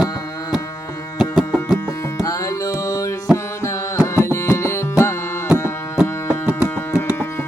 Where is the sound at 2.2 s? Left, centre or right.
Left.